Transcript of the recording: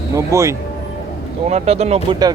90। তো ওনারটা তো 90।